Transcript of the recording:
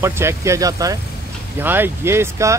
पर चेक किया जाता है। यहाँ ये इसका